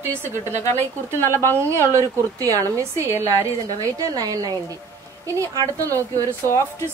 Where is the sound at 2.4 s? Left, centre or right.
Right.